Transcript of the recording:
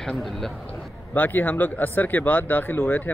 अल्हम्दुलिल्लाह। बाकी हम लोग असर के बाद दाखिल हुए थे।